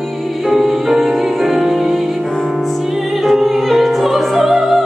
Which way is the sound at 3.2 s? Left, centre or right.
Centre.